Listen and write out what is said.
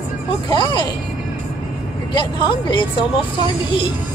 Okay, you're getting hungry. It's almost time to eat.